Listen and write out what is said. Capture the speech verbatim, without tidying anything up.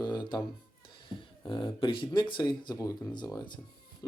Там е, перехідник цей, забув, як він називається.